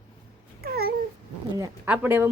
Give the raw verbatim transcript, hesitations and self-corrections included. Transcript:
અને આપણે હવે.